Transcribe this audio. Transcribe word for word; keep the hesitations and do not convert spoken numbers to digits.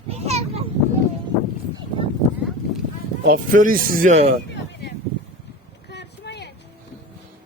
Aferin size. Karşıma geç.